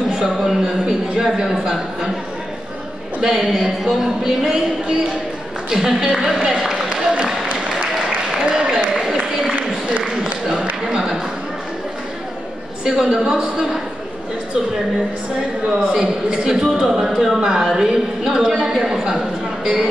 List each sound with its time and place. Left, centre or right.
0.1 s speech: right
0.5 s a man's voice: centre
1.1 s a man's voice: centre
3.2 s a man's voice: centre
5.7 s a man's voice: centre
6.2 s a sound: centre
8.4 s applause: centre
8.9 s a sound: centre
12.8 s a man's voice: centre
15.9 s a man's voice: right